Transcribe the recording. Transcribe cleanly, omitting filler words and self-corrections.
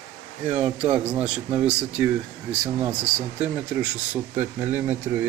І отак, значить, на висоті 18 см, 605 мм.